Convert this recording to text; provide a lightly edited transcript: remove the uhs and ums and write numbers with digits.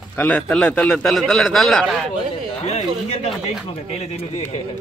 தள்ளு தள்ளு தள்ளு தள்ளு தள்ளு தள்ளு. இங்க இருக்காங்க செயின் ஸ்மோக்கர், கையில செயின்.